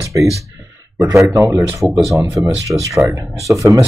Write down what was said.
Space. But right now, let's focus on Phimister's triad. So